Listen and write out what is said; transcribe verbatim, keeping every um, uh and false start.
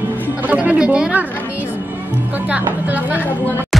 Otaknya dibongkar. Habis kecak kecelakaan.